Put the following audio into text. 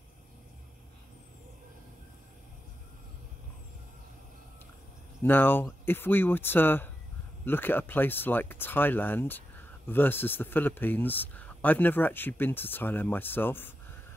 Now, if we were to look at a place like Thailand versus the Philippines, I've never actually been to Thailand myself.